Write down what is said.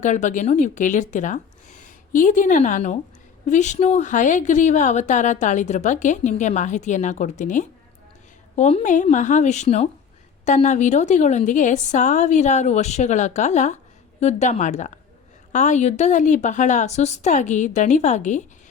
ಬಗ್ಗೆನೂ ನೀವು ಕೇಳಿರ್ತೀರ. ಈ ದಿನ ನಾನು ವಿಷ್ಣು ಹಯಗ್ರೀವ ಅವತಾರ ತಾಳಿದ್ರ ಬಗ್ಗೆ ನಿಮಗೆ ಮಾಹಿತಿಯನ್ನು ಕೊಡ್ತೀನಿ. ಒಮ್ಮೆ ಮಹಾವಿಷ್ಣು ತನ್ನ ವಿರೋಧಿಗಳೊಂದಿಗೆ ಸಾವಿರಾರು ವರ್ಷಗಳ ಕಾಲ ಯುದ್ಧ ಮಾಡ್ದ. ಆ ಯುದ್ಧದಲ್ಲಿ ಬಹಳ ಸುಸ್ತಾಗಿ ದಣಿವಾಗಿ.